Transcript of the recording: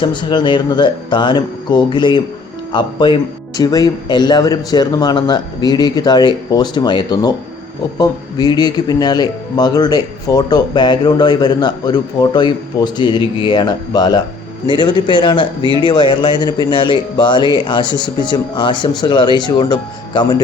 ആശംസകൾ നേരുന്നത് താനും കോകിലയും അപ്പയും ശിവയും എല്ലാവരും ചേർന്നുമാണെന്ന് വീഡിയോയ്ക്ക് താഴെ പോസ്റ്റുമായി എത്തുന്നു. ഒപ്പം വീഡിയോയ്ക്ക് പിന്നാലെ മകളുടെ ഫോട്ടോ ബാക്ക്ഗ്രൗണ്ടായി വരുന്ന ഒരു ഫോട്ടോയും പോസ്റ്റ് ചെയ്തിരിക്കുകയാണ് ബാല. നിരവധി പേരാണ് വീഡിയോ വൈറലായതിനു പിന്നാലെ ബാലയെ ആശ്വസിപ്പിച്ചും ആശംസകൾ അറിയിച്ചുകൊണ്ടും കമൻറ്റ്.